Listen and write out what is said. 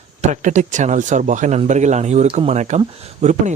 Tractor Tech channel சார்பாக நண்பர்கள் அனைவருக்கும் வணக்கம். விற்பனை.